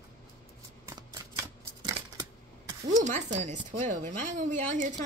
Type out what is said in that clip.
Ooh, my son is 12. Am I going to be out here trying?